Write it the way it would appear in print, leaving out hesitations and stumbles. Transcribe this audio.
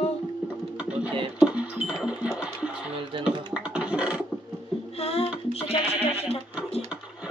Ok. Tu me le donneras. Ah, je calme, je calme, je calme. Ok.